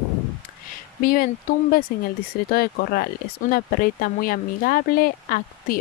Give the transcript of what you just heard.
Vive en Tumbes, en el distrito de Corrales. Una perrita muy amigable, activa.